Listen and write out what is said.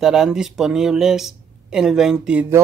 Estarán disponibles el 22.